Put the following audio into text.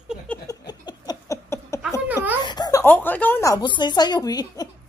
Ako na nga. Okay, ikaw na. Ubos na yung sa'yo eh.